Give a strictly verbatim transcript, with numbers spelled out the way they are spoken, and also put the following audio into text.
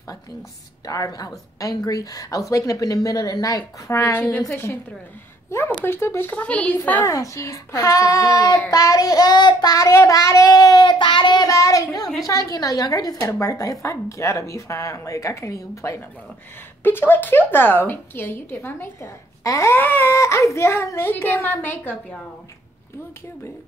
Fucking starving. I was angry. I was waking up in the middle of the night crying. But you've been pushing through. Yeah, I'm gonna push through, bitch, because I'm gonna be fine. A, she's persevered. Hi, body, uh, body, body, body, body. No, bitch, I ain't getting no younger. I just had a birthday, so I gotta be fine. Like, I can't even play no more. Bitch, you look cute, though. Thank you. You did my makeup. Ah, I did her makeup. She did my makeup, y'all. You look cute, bitch.